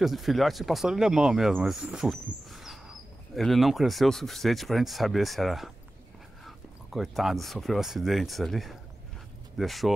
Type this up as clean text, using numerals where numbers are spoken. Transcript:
Filhote de pastor alemão mesmo, mas ele não cresceu o suficiente pra gente saber se era... Coitado, sofreu acidentes ali. Deixou.